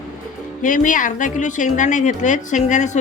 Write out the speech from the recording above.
हे मी अर्धा किलो शेंगदाणे घेतलेत. शेंगदाणे.